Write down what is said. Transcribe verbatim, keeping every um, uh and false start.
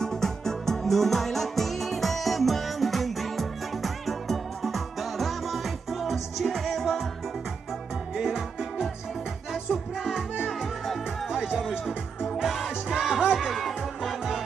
Numai la tine m-am gândit, dar a mai fost ceva. Eram cu toți deasupra mea. Aici nu știu. Gașca, haide!